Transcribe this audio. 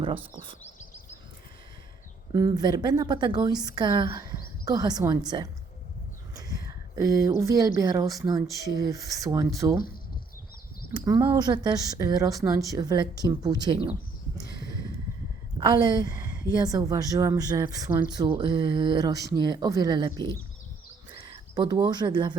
Przymrozków. Werbena patagońska kocha słońce. Uwielbia rosnąć w słońcu. Może też rosnąć w lekkim półcieniu. Ale ja zauważyłam, że w słońcu rośnie o wiele lepiej. Podłoże dla